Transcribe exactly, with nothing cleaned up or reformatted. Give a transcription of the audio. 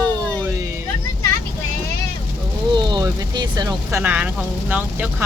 ย รถลึกน้ำอีกแล้ว โอ้ยเป็นที่สนุกสนานของน้องเจ้าขา